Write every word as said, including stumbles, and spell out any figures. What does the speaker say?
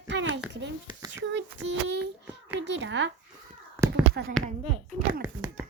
판 아이스크림 휴지, 휴지로 해보고 싶어서 해봤는데 생각났습니다.